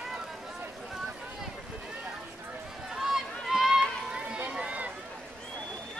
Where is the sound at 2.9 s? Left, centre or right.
Centre.